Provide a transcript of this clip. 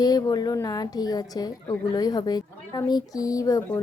সে বললো না ঠিক আছে, ওগুলোই হবে। আমি কী বা।